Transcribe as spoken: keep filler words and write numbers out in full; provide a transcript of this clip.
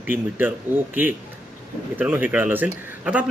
Centimetre. Okay मित्रांनो, हे कळालं असेल. आता.